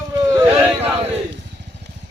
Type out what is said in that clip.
Jai Congress.